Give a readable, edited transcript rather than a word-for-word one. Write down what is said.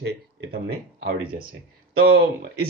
છે એ તમને આવડી જશે. તો.